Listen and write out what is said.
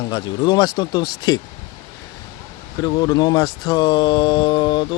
마찬가지고 르노마스터도 스틱, 그리고 르노마스터도.